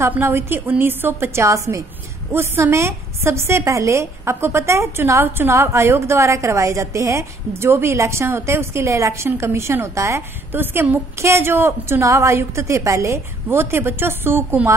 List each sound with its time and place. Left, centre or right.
0.1 s a woman's voice: right